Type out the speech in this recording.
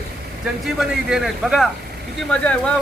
ज्यांची पण ही देण आहेत. बघा किती मजा आहे, वा.